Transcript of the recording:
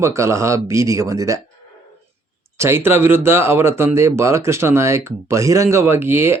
ಕಲಹ ಬೀದಿಗೆ ಬಂದಿದೆ. ಚೈತ್ರ ವಿರುದ್ಧ ಅವರ ತಂದೆ ಬಾಲಕೃಷ್ಣ ನಾಯಕ್ ಬಹಿರಂಗವಾಗಿಯೇ.